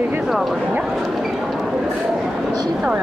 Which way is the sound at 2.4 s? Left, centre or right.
Centre.